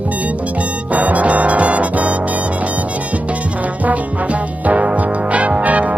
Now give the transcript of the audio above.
(no speech)